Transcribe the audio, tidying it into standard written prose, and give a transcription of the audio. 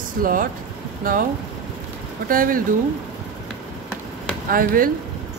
Slot. Now what I will do, I will